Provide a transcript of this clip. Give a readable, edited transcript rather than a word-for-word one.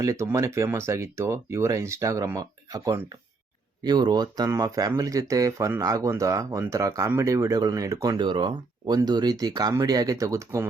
ಅಲ್ಲಿ ತುಂಬಾನೇ ಫೇಮಸ್ ಆಗಿತ್ತು ಇವರ ಇನ್ಸ್ಟಾಗ್ರಾಮ್ ಅಕೌಂಟ್. ಇವರು ತಮ್ಮ ಫ್ಯಾಮಿಲಿ ಜೊತೆ ಫನ್ ಆಗುವಂತ ಒಂಥರ ಕಾಮಿಡಿ ವಿಡಿಯೋಗಳನ್ನ ಇಟ್ಕೊಂಡು ಇವರು ಒಂದು ರೀತಿ ಕಾಮಿಡಿಯಾಗಿ ತೆಗೆದುಕೊಂಡ್.